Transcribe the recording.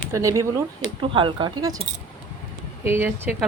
তো নেভি ব্লুর একটু হালকা, ঠিক আছে? এই যাচ্ছে।